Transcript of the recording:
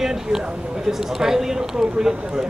Here, because it's highly inappropriate.